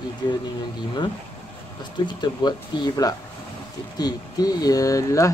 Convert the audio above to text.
3 dengan 5. Lepas tu kita buat T pula. Okay, T ialah